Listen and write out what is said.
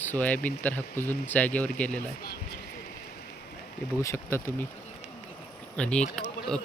Soybean तर हा कुजून जागेवर गेलेला आहे, हे बघू शकता तुम्ही. आणि एक.